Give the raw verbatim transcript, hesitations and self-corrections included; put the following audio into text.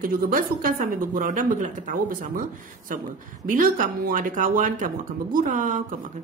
Juga bersukan sambil bergurau dan bergelak ketawa bersama-sama. Bila kamu ada kawan, kamu akan bergurau, kamu akan